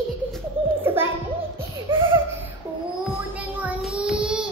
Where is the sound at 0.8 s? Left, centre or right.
Centre.